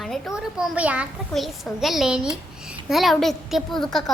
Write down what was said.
Tour പോകുമ്പോൾ യാത്രക്ക് വലിയ സുഖമല്ലേ ഇനി. എന്നാലും അവിടെ എത്തിയപ്പോൾ ഇതൊക്കെ.